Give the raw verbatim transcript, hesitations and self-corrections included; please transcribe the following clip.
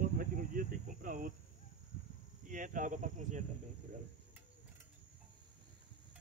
Mas tem um dia tem que comprar outra. E entra água pra cozinha também por ela.